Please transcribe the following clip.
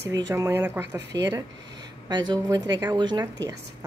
Esse vídeo amanhã na quarta-feira, mas eu vou entregar hoje na terça, tá?